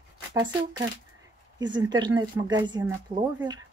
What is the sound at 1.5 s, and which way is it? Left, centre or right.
Speech, centre.